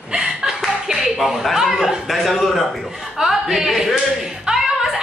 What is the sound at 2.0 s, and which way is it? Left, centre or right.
Chuckle, centre.